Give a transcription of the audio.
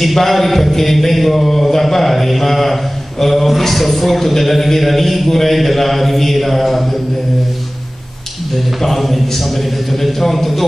Di Bari perché vengo da Bari, ma ho visto foto della Riviera Ligure, della Riviera delle Palme di San Benedetto del Tronto.